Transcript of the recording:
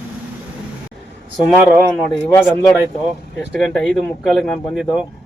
ಸುಮಾರು ನೋಡಿ ಇವಾಗ ಅನ್ಲೋಡ್ ಆಯಿತು. ಎಷ್ಟು ಗಂಟೆ? 5:45ಕ್ಕೆ ನಾನು ಬಂದಿದ್ದು.